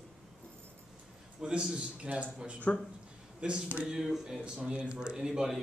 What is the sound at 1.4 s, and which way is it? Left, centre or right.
A man's voice, centre.